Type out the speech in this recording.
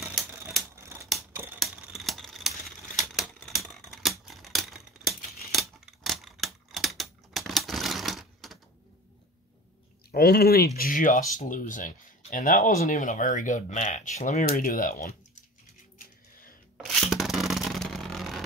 Only just losing. And that wasn't even a very good match. Let me redo that one.